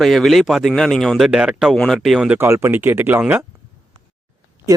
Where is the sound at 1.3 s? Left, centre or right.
Centre.